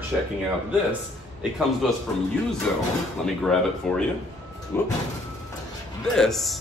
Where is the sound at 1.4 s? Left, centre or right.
Centre.